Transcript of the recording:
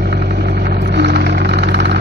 (no speech)